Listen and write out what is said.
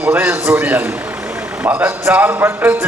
உதயசூரியன், மதச்சார்பற்ற.